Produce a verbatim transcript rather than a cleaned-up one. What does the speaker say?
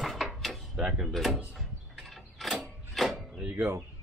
Back in business. There you go.